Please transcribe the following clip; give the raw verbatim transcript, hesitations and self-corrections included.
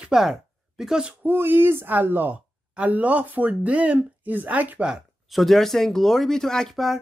Akbar. Because who is Allah? Allah for them is Akbar. So they are saying glory be to Akbar.